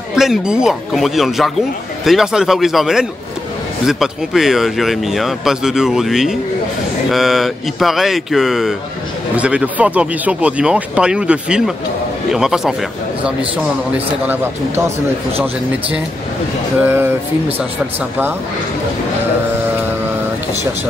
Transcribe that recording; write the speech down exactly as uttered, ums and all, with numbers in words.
Pleine bourre, comme on dit dans le jargon. C'est l'anniversaire de Fabrice Vermeulen. Vous n'êtes pas trompé, euh, Jérémy, hein, passe de deux aujourd'hui. Euh, il paraît que vous avez de fortes ambitions pour dimanche. Parlez-nous de films et on va pas s'en faire. Les ambitions, on, on essaie d'en avoir tout le temps, sinon il faut changer de métier. Euh, film, c'est un cheval sympa, euh, qui cherche